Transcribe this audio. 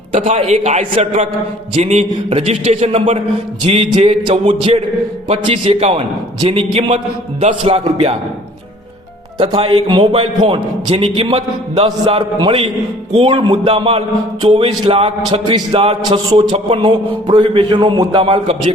તથા એક Eicher truck, જેની registration number GJ 14 Z 2551, જેની કિંમત 10 લાખ રૂપિયા તથા એક મોબાઈલ ફોન, જેની કિંમત 10,000 મળી કુલ મુદ્દામાલ 24,36,656નો પ્રોહિબિશનનો મુદ્દામાલ કબજે.